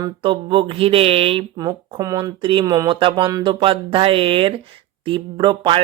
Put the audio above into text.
মন্তব্য ঘিরেই মুখ্যমন্ত্রী মমতা বন্দ্যোপাধ্যায়ের তীব্র।